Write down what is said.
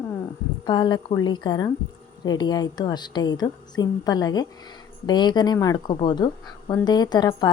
ಪಾಲಕ್ ಹುಳ್ಳಿ ಖಾರ ರೆಡಿ ಆಯಿತು ಅಷ್ಟೇ. ಇದು ಸಿಂಪಲ್ಲಾಗೆ ಬೇಗನೆ ಮಾಡ್ಕೋಬೋದು. ಒಂದೇ ಥರ.